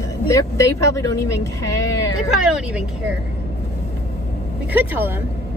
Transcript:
They probably don't even care. They probably don't even care. We could tell them.